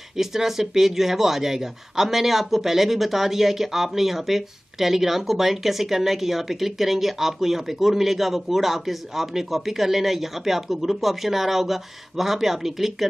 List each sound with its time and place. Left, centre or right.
0.1 s speech: centre